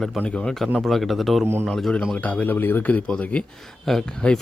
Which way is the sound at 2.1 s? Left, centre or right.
Left.